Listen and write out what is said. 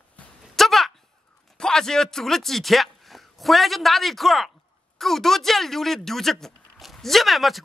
这吧，螃蟹走了几天，回来就拿着一块狗头剑留的牛脊骨，一买没吃。